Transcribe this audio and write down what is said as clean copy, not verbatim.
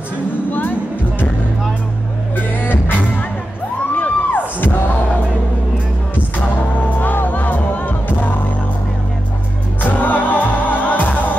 What?